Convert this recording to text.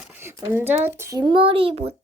먼저 뒷머리부터.